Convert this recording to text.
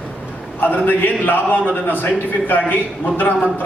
ಅದರಿಂದ ಏನು ಲಾಭ ಅನ್ನೋದನ್ನು ಸೈಂಟಿಫಿಕ್ ಆಗಿ ಮುದ್ರಾ ಮಂತ್ರ.